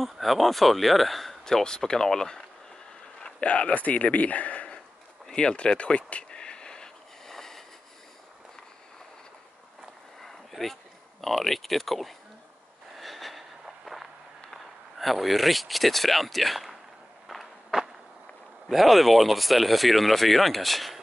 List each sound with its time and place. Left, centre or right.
0.0 s speech: centre
1.4 s speech: centre
3.2 s speech: left
5.3 s a sound: left
7.2 s a sound: centre
10.2 s a sound: centre
14.5 s speech: centre
17.3 s walk: centre
18.7 s speech: centre